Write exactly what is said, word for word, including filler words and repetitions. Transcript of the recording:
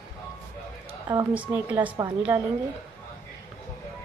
अब हम इसमें एक गिलास पानी डालेंगे।